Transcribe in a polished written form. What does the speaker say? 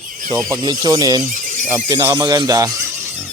So pag lechonin, ang pinakamaganda,